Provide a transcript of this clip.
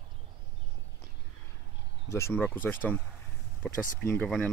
W zeszłym roku zresztą podczas spinningowania